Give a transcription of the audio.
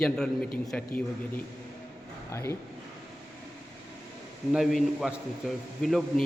General मीटिंगसाठी वगैरे आहे. नवीन वास्तूचं विलोभनीय.